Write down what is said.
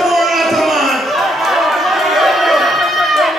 More Ataman.